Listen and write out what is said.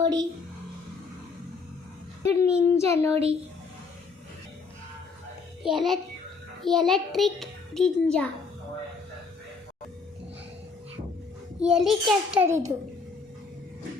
ನೋಡಿ, ಇದು ನಿಂಜ ನೋಡಿ, electric ninja helicopter ಇದು.